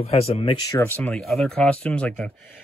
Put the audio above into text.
Has a mixture of some of the other costumes, like the